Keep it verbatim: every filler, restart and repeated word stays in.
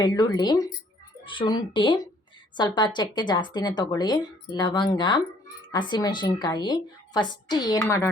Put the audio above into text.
ಬೆಳ್ಳುಳ್ಳಿ, ಶುಂಠಿ, ಸ್ವಲ್ಪ ಚಕ್ಕೆ ಜಾಸ್ತಿನೇ ತೊಗೊಳ್ಳಿ, ಲವಂಗ, ಹಸಿಮೆಣ್ಸಿನ್ಕಾಯಿ. ಫಸ್ಟ್ ಏನು ಮಾಡೋಣ?